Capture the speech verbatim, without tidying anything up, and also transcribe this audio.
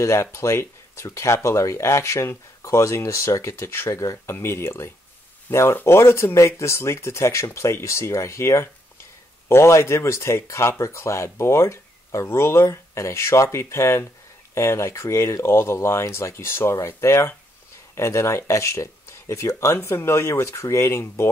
That plate through capillary action, causing the circuit to trigger immediately. Now, in order to make this leak detection plate you see right here, all I did was take copper clad board, a ruler, and a Sharpie pen, and I created all the lines like you saw right there, and then I etched it. If you're unfamiliar with creating board